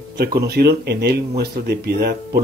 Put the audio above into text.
Reconocieron en él muestras de piedad, por